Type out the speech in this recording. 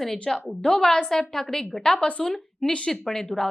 सेनेच्या उद्धव बाळासाहेब ठाकरे गटापासून निश्चितपणे दुरावला.